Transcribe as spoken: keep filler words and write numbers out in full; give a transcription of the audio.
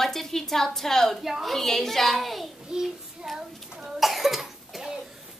What did he tell Toad, Kiasia? He told Toad that it.